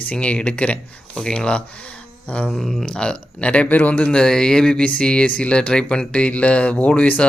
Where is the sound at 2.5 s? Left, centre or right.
Centre.